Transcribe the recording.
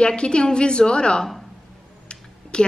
E aqui tem um visor, ó, que